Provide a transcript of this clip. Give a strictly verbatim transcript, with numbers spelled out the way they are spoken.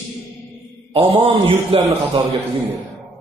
Omon yurtlarni qatoriga qilgin dedi.